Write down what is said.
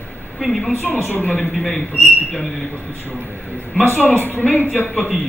Quindi non sono solo un adempimento questi piani di ricostruzione, ma sono strumenti attuativi.